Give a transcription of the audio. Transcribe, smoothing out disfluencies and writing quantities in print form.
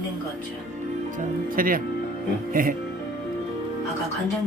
거죠. 자, 체리야. 응? 아까 간장.